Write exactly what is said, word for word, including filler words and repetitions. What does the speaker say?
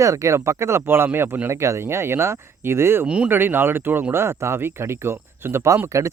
இருக்கே, நம்ம பக்கத்தில் போகலாமே அப்படின்னு நினைக்காதீங்க. ஏன்னா இது மூன்று அடி நாலு அடி தூரம் கூட தாவி கடிக்கும். ஸோ இந்த பாம்பு கடிச்சு.